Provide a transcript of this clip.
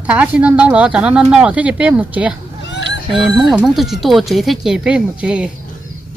Thả chỉ nó đâu lo cho nó thế thì bé một chế, mong là mong tôi chỉ tua chế thế chế bé một chế.